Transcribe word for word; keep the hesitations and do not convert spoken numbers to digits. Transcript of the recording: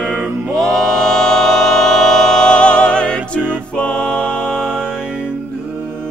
More to find.